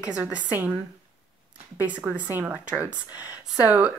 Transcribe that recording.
Because they're the same, basically the same electrodes. So